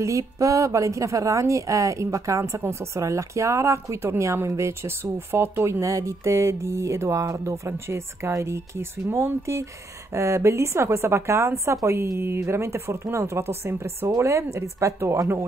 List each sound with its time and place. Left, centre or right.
0.0 s a woman's voice: right